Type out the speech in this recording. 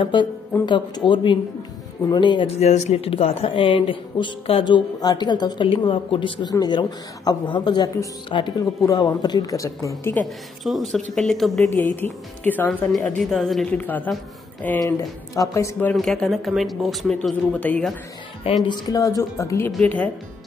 पर उनका कुछ और भी उन्होंने अर्जी दाता से रिलेटेड कहा था एंड उसका जो आर्टिकल था उसका लिंक मैं आपको डिस्क्रिप्शन में दे रहा हूँ, आप वहाँ पर जाके उस आर्टिकल को पूरा वहाँ पर रीड कर सकते हैं, ठीक है। सो सबसे पहले तो अपडेट यही थी कि किसान सर ने अर्जी दाता से रिलेटेड कहा था एंड आपका इसके बारे में क्या कहना कमेंट बॉक्स में तो ज़रूर बताइएगा। एंड इसके अलावा जो अगली अपडेट है।